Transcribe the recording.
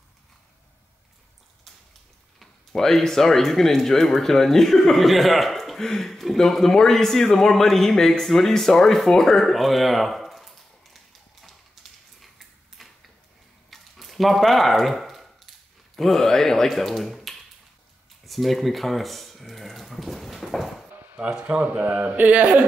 Why are you sorry? He's going to enjoy working on you. Yeah. The more you see, the more money he makes. What are you sorry for? Oh, yeah. Not bad. Ugh, I didn't like that one. It's making me kind of sad. That's kind of bad. Yeah.